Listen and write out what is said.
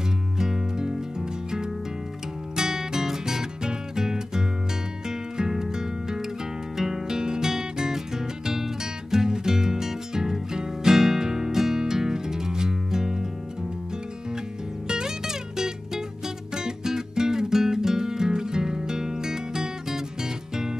(no speech)